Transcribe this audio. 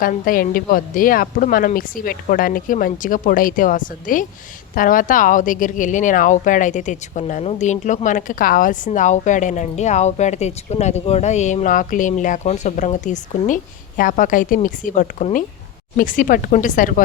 అంతా ఎండిపోద్ది. అప్పుడు మనం మిక్సీ పెట్టుకోవడానికి మంచిగా పొడి అయితే వస్తుంది. తర్వాత ఆవు దగ్గరికి వెళ్ళి నేను ఆవు పేడ అయితే తెచ్చుకున్నాను. దీంట్లో మనకి కావాల్సింది ఆవు పేడేనండి. ఆవు పేడ తెచ్చుకుని అది కూడా ఏం నాకులు ఏం లేకుండా శుభ్రంగా తీసుకుని యాపాకైతే మిక్సీ పట్టుకుంటే సరిపోద్ది.